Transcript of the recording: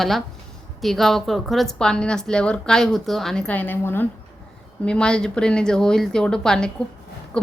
मला की गावाकडं खरंच पाणी नसल्यावर काय होतं आणि काय नाही, म्हणून मी माझ्या परीने जे होईल तेवढं पाणी खूप.